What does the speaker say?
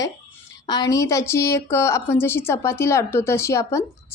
आणि त्याची एक आपण जशी चपाती लाटतो तशी आपण.